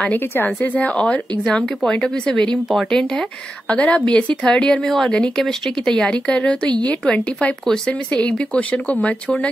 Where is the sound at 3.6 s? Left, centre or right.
Left.